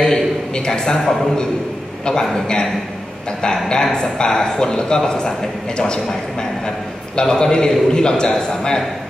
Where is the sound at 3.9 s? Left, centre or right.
Centre.